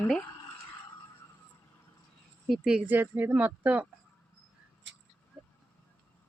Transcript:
ఈ తీగ జాతి మీద మొత్తం.